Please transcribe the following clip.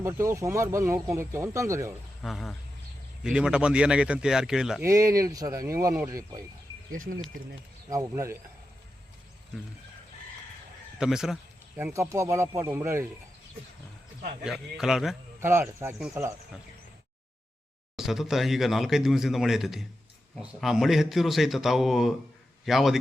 ಬರ್ತೇವೆ, ಸೋಮವಾರ ಬಂದು ನೋಡ್ಕೊಂಡು ಹೋಗ್ತೇವೆ ಅಂತಂದ್ರಿ ಅವರು. ಹಾಂ ಹಾಂ ಇಲ್ಲಿ ಮಟ್ಟ ಬಂದು ಏನಾಗೈತೆ ಅಂತ ಯಾರು ಕೇಳಿಲ್ಲ? ಏನಿಲ್ಲ ಸರ್, ನೀವೇ ನೋಡ್ರಿಪ್ಪ ಈಗ. ಎಷ್ಟು ಮಂದಿ ಇರ್ತೀರಿ ನೀವು? ನಾವು ಒಬ್ಬನೇ. ತಮ್ಮ ಹೆಸರು? ವೆಂಕಪ್ಪ ಬಾಳಪ್ಪ ಡೊಂಬ್ರಳ್ಳಿ. ಕಲಾಡ್ರೆ? ಕಲಾಡ್, ಸಾಕಿನ ಕಲಾಡ್. ಸತತ ಈಗ 4-5 ದಿವಸದಿಂದ ಮಳೆ ಹತ್ತೈತಿ. ಆ ಮಳೆ ಹತ್ತಿರೂ ಸಹಿತ ತಾವು ಯಾವ.